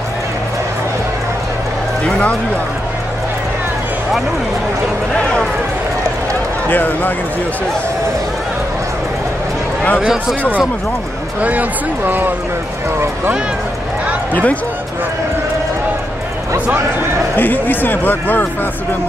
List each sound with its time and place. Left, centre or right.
2.0 s speech: centre
6.7 s speech: left
12.1 s speech: right
14.3 s speech: left
16.5 s speech: right
17.4 s speech: left